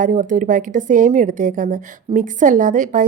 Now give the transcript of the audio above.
ഓർത്ത് ഒരു പാക്കറ്റ് സേമിയ എടുത്തേക്കാന്ന്. മിക്സ് അല്ലാതെ.